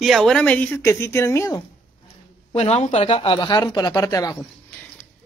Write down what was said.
Y ahora me dices que sí tienes miedo. Bueno, vamos para acá a bajarnos para la parte de abajo.